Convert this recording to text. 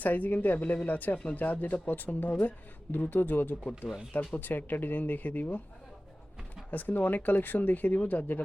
সাইজে কিন্তু অ্যাভেলেবেল আছে, আপনার যার যেটা পছন্দ হবে দ্রুত যোগাযোগ করতে পারেন। তারপর হচ্ছে একটা ডিজাইন দেখিয়ে দিব। আজ কিন্তু অনেক কালেকশন দেখিয়ে দিব, যার যেটা।